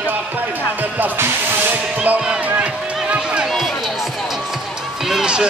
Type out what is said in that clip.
Baan 5 aan plaats 4 is verzekerd voor Laura. Inmiddels.